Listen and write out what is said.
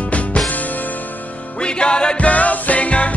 We got a girl singer.